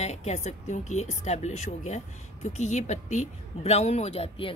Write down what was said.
मैं कह सकती हूँ कि ये इस्टेब्लिश हो गया है, क्योंकि ये पत्ती ब्राउन हो जाती है।